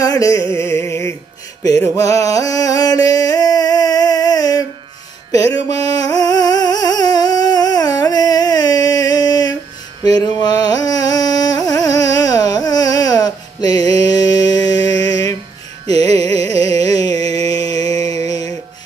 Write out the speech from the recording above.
பெருமாளே பெருமாளே பெருமாளே ஏ.